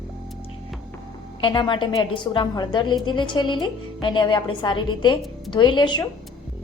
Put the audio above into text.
એના માટે મેં 250 ગ્રામ હળદર લીધેલી છે લીલી. એને હવે આપણે સારી રીતે ધોઈ લેશું.